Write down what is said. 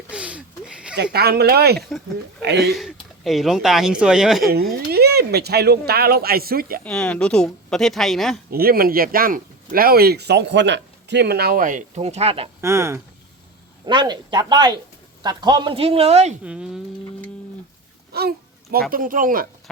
จัดการมาเลย ไอ้ ไอ้หลวงตาเฮงซวยใช่ไหม เอ้ยไม่ใช่ลูกตาหรอกไอ้ซุยอะ ดูถูกประเทศไทยอีกนะ นี่มันเหยียบย่ำแล้วอีกสองคนอ่ะ ที่มันเอาไอ้ธงชาติอ่ะ นั่นจับได้ตัดคอมันทิ้งเลย อืม เอ้าบอกตรงๆอ่ะ